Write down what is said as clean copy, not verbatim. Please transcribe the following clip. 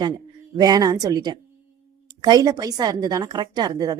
வேணான்னு சொல்லிட்டேன். கையில பைசா இருந்தது, ஆனா கரெக்டா இருந்தது.